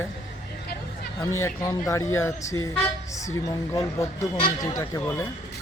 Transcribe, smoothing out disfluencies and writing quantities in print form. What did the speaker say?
আমি এখন দাঁড়িয়ে আছি শ্রীমঙ্গল বধ্যভূমি যেটাকে বলে।